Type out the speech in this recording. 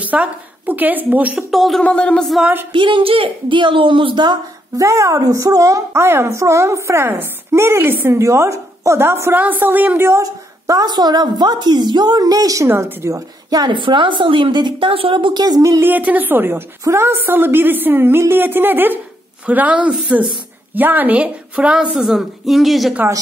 Olursak bu kez boşluk doldurmalarımız var. Birinci diyalogumuzda "Where are you from?" "I am from France." Nerelisin diyor. O da Fransalıyım diyor. Daha sonra "What is your nationality?" diyor. Yani Fransalıyım dedikten sonra bu kez milliyetini soruyor. Fransalı birisinin milliyeti nedir? Fransız. Yani Fransızın İngilizce karşılığı.